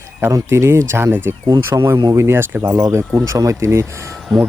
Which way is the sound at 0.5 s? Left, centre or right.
Right.